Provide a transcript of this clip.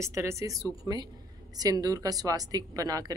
इस तरह से सूप में सिंदूर का स्वास्तिक बना कर।